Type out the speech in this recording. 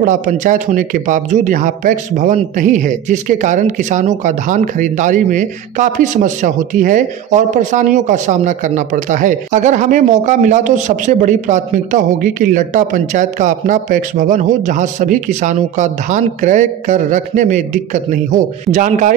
बड़ा पंचायत होने के बावजूद यहां पैक्स भवन नहीं है, जिसके कारण किसानों का धान खरीदारी में काफ़ी समस्या होती है और परेशानियों का सामना करना पड़ता है। अगर हमें मौका मिला तो सबसे बड़ी प्राथमिकता होगी कि लट्टा पंचायत का अपना पैक्स भवन हो, जहां सभी किसानों का धान क्रय कर रखने में दिक्कत नहीं हो। जानकारी।